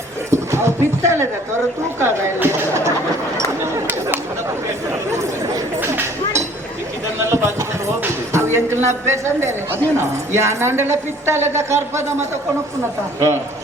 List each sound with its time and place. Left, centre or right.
0.3 s speech: right
2.0 s chatter: right
5.8 s clink: right
7.2 s a sound: right
8.3 s speech: right